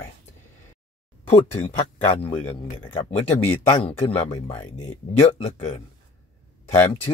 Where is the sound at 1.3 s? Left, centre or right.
Left.